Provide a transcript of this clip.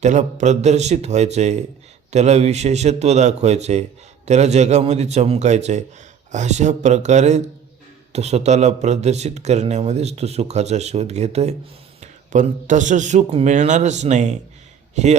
त्याला प्रदर्शित व्हायचं आहे, त्याला विशेषत्व दाखवायचं आहे, त्याला जगामध्ये चमकायचं आहे. अशा प्रकारे तो स्वतःला प्रदर्शित करण्यामध्येच तो सुखाचा शोध घेतो आहे. पण तसं सुख मिळणारच नाही हे.